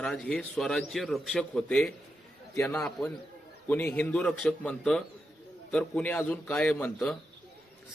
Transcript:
महाराज हे स्वराज्य रक्षक होते. त्यांना आपण कोणी हिंदू रक्षक म्हणतं तर कोणी अजून काय म्हणतं.